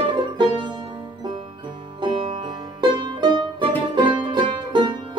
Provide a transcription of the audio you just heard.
(no speech)